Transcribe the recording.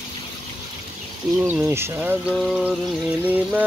তুমি সাগর নীলিমা।